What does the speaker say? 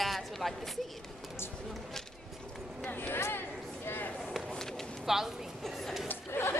Guys would like to see it. Yes. Follow me.